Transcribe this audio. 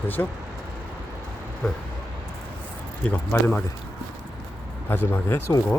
그죠? 네. 이거 마지막에 쏜 거.